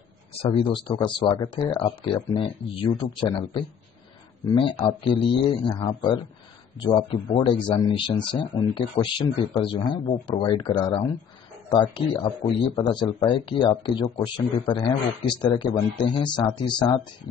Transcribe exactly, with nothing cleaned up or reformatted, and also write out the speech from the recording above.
सभी दोस्तों का स्वागत है आपके अपने यूट्यूब चैनल पे। मैं आपके लिए यहाँ पर जो आपके बोर्ड एग्जामिनेशंस हैं उनके क्वेश्चन पेपर जो हैं वो प्रोवाइड करा रहा हूँ, ताकि आपको ये पता चल पाए कि आपके जो क्वेश्चन पेपर हैं वो किस तरह के बनते हैं। साथ ही साथ।